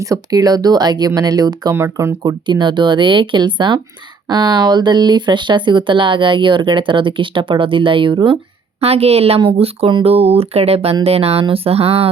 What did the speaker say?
ಸೊಪ್ಪು ಕೀಳೋದು, ಹಾಗೆ ಮನೇಲಿ ಉದ್ಕ ಮಾಡ್ಕೊಂಡು ತಿನ್ನೋದು, ಅದೇ ಕೆಲಸ. ಹೊಲದಲ್ಲಿ ಫ್ರೆಶ್ ಆಗಿ ಸಿಗುತ್ತಲ್ಲ, ಹಾಗಾಗಿ ಹೊರಗಡೆ ತರೋದಕ್ಕೆ ಇಷ್ಟಪಡೋದಿಲ್ಲ ಇವರು. ಹಾಗೆ ಎಲ್ಲ ಮುಗಿಸ್ಕೊಂಡು ಊರ ಕಡೆ ಬಂದೆ ನಾನು ಸಹ.